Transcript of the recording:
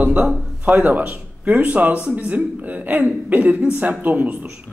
Fayda var. Göğüs ağrısı bizim en belirgin semptomumuzdur.